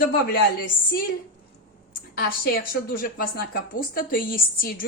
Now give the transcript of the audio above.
Добавляли сіль, а ще якщо дуже квасна капуста, то її стіджують.